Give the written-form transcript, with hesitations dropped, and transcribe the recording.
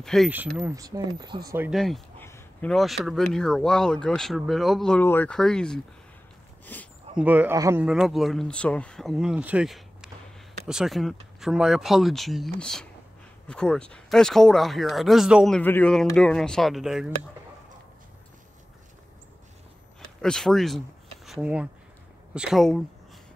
Pace, you know what I'm saying? Because it's like, dang, you know, I should have been here a while ago. I should have been uploading like crazy. But I haven't been uploading, so I'm going to take a second for my apologies. Of course, it's cold out here. This is the only video that I'm doing outside today. It's freezing, for one. It's cold.